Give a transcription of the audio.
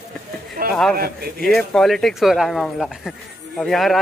अब ये पॉलिटिक्स हो रहा है मामला। अब यहाँ।